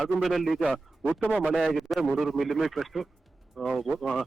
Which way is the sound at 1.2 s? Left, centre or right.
Right.